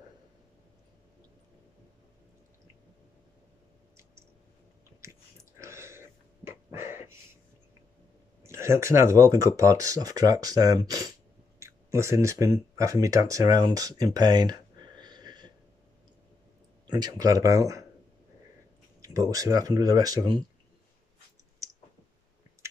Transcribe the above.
So up to now they've all been good pods off tracks. Nothing's been having me dancing around in pain, which I'm glad about. But we'll see what happens with the rest of them.